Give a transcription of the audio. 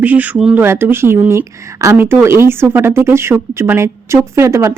বেশি সুন্দর, এত বেশি ইউনিক। আমি তো এই সোফাটা থেকে চোখ ফেরাতে পারতেছি।